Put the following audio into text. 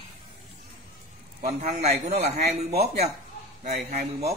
Hoành thân này của nó là 21 nha. Đây 21.